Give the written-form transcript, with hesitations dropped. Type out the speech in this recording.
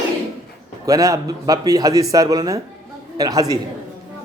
কয় না বাপি হাজির স্যার বলে না, হাজির।